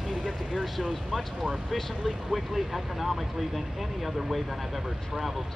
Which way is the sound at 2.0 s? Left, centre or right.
Centre.